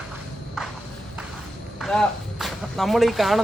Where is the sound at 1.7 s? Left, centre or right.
Centre.